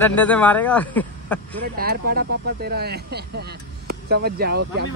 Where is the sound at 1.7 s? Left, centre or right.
Centre.